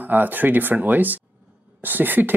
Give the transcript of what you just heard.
three different ways. So if you